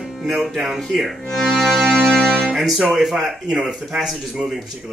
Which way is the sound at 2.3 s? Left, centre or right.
Centre.